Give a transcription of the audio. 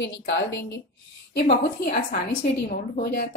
निकाल देंगे। ये बहुत ही आसानी से डिमोल्ड हो जाता।